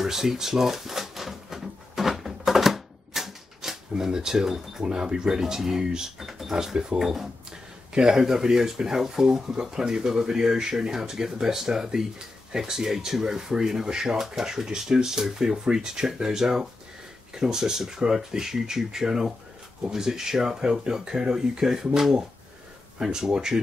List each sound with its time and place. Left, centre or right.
0.0 s typewriter: centre
3.9 s speech: centre
7.9 s speech: centre